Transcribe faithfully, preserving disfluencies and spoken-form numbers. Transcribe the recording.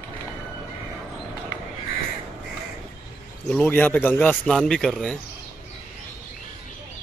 लोग यहाँ पे गंगा स्नान भी कर रहे हैं।